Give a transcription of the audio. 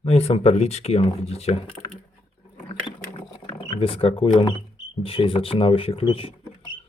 No i są perliczki, o widzicie, wyskakują. Dzisiaj zaczynały się kluć.